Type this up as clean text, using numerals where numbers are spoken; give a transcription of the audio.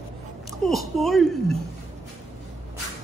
โอ้ย